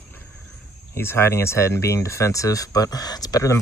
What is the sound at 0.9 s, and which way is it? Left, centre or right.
Speech, centre.